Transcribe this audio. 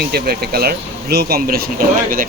টাইপের একটা colour, blue combination করা থাকবে।